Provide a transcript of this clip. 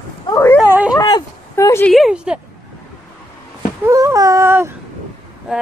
Oh yeah, I have. I actually used it. Ah.